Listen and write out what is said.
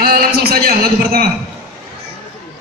Langsung saja lagu pertama.